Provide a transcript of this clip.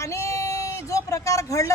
आणि जो प्रकार घडला.